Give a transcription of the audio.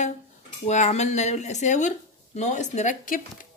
وعملنا الاساور، ناقص نركب.